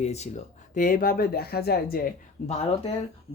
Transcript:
দিয়েছিল। তো এইভাবে দেখা যায় যে ভারতের।